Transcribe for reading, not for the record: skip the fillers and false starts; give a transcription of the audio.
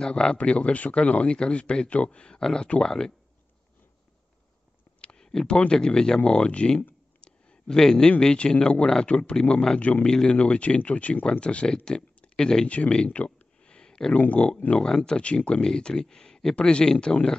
Da Vaprio verso Canonica rispetto all'attuale. Il ponte che vediamo oggi venne invece inaugurato il 1 maggio 1957 ed è in cemento. È lungo 95 metri e presenta una